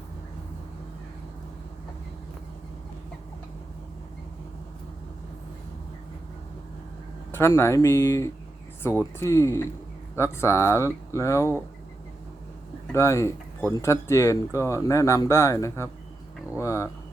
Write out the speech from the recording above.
ท่านไหนมีสูตรที่ รักษาแล้ว ได้ผลชัดเจนก็แนะนำได้นะครับเพราะว่า